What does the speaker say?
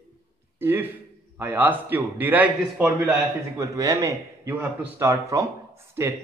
If I ask you derive this formula F is equal to ma, you have to start from state.